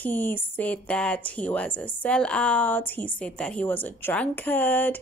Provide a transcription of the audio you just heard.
He said that he was a sellout. He said that he was a drunkard.